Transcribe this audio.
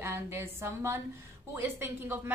And there's someone who is thinking of